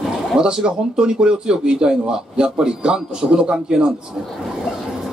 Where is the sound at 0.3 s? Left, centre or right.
Right.